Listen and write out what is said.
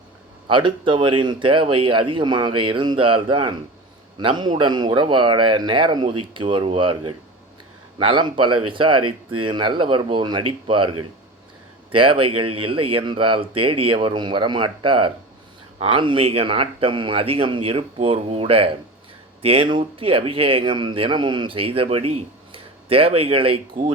அடுத்தவரின் தேவை அதிகமாக இருந்தால்தான் நம்முடன் உறவாட நேரம் ஒதுக்கி வருவார்கள். நலம் பல விசாரித்து நல்லவர் போல் நடிப்பார்கள். தேவைகள் இல்லை என்றால் தேடியவரும் வரமாட்டார். ஆன்மீக நாட்டம் அதிகம் இருப்போர் கூட தேனூற்றி அபிஷேகம் தினமும் செய்தபடி தேவைகளை கூறி.